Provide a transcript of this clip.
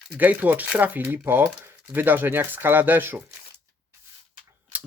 Gatewatch trafili po wydarzeniach z Kaladeszu.